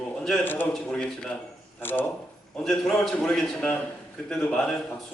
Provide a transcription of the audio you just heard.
언제 다가올지 모르겠지만 언제 돌아올지 모르겠지만 그때도 많은 박수.